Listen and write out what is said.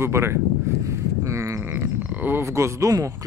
Выборы в Госдуму.